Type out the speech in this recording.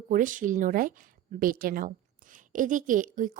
করে শিলনোড়ায় বেটে নাও। এদিকে ওই।